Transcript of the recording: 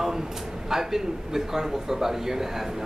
I've been with Carnival for about a year and a half now.